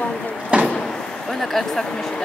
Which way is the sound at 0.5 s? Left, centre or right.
Right.